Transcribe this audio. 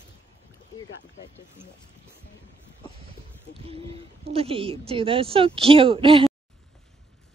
Ear got infected from that. Look at you two. That's so cute.